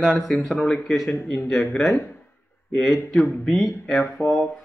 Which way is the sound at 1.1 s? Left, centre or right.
Left.